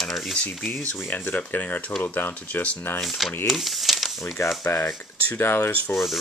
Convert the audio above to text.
And our ECBs, we ended up getting our total down to just $9.28. And we got back $2 for the